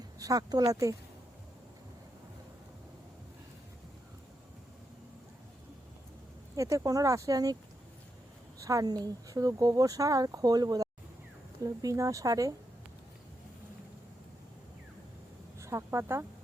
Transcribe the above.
শাক তোলাতে। এতে কোনো রাসায়নিক সার নেই, শুধু গোবর সার আর খোল বোধ। বিনা সারে শাক পাতা।